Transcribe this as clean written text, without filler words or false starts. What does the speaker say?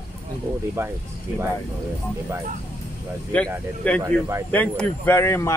Oh, they buy it. They buy it. Yes, they buy it. Thank you. Thank you very much.